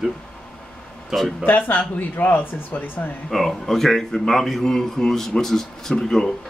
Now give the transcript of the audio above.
Talking about. That's not who he draws, is what he's saying. Oh, okay. Then mommy, what's his typical?